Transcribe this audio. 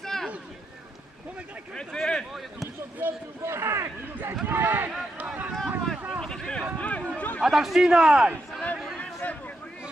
Adam, ścinaj!